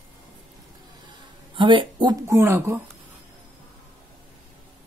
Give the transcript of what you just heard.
હવે ઉપગુણકો.